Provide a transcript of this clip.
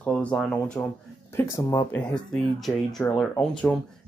Clothesline onto him, picks him up and hits the J Driller onto him.